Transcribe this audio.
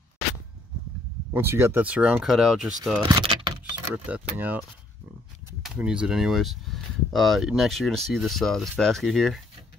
Once you got that surround cut out, just rip that thing out. Who needs it anyways? Next, you're gonna see this basket here.